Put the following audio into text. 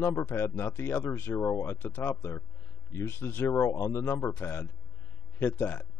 Number pad, not the other 0 at the top there. Use the 0 on the number pad. Hit that.